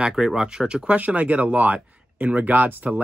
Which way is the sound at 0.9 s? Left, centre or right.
Right.